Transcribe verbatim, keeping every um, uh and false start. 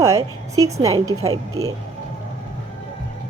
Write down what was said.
হয় six ninety five দিয়ে।